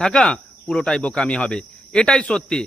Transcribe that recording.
থাকা পুরোটাই বোকামি হবে। এটাই সত্যি।